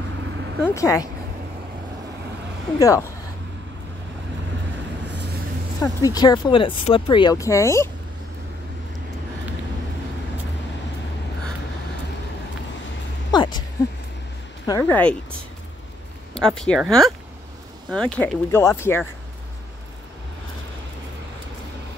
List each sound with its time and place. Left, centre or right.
0.7 s speech: centre
2.8 s speech: centre
5.8 s speech: centre
13.3 s a sound: centre
14.7 s speech: centre
16.3 s speech: centre